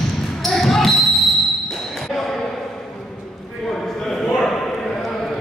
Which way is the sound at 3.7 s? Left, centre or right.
Centre.